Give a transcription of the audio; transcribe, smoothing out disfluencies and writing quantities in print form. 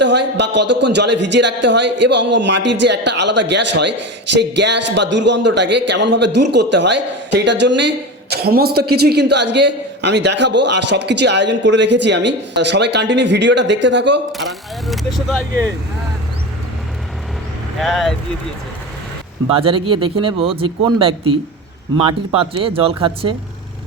হয় বা কতক্ষণ জলে ভিজিয়ে রাখতে হয় এবং মাটির যে একটা আলাদা গ্যাস হয়, সেই গ্যাস বা দুর্গন্ধটাকে কেমনভাবে দূর করতে হয়, সেইটার জন্যে সমস্ত কিছুই কিন্তু আজকে আমি দেখাবো। আর সব কিছু আয়োজন করে রেখেছি আমি। সবাই কন্টিনিউ ভিডিওটা দেখতে থাকো। আর উদ্দেশ্য তো আজকে হ্যাঁ দিয়ে দিয়েছে। বাজারে গিয়ে দেখে নেব যে কোন ব্যক্তি মাটির পাত্রে জল খাচ্ছে।